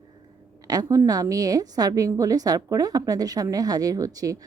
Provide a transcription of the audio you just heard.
এখন নামিয়ে সার্ভিং বলে সার্ভ করে আপনাদের সামনে হাজির হচ্ছি।